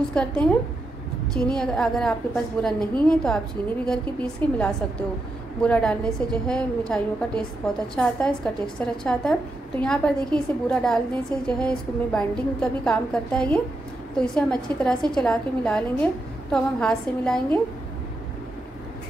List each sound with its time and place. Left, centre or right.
0.1 s a woman's voice: centre